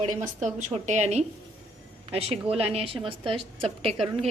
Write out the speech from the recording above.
वडे मस्त छोटे आणि असे गोल आणि असे मस्त चपटे करून घ्यायचे.